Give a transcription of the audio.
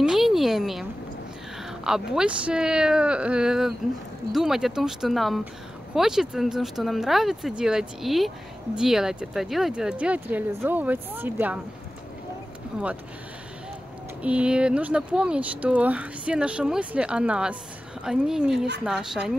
Мнениями, а больше думать о том, что нам хочется, о том, что нам нравится делать, и делать это, делать, делать, делать, реализовывать себя. Вот. И нужно помнить, что все наши мысли о нас, они не есть наши, они